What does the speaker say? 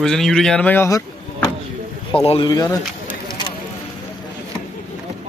O'zining yurganimi axir? Halol yurgani.